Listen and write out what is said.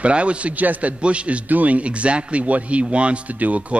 But I would suggest that Bush is doing exactly what he wants to do according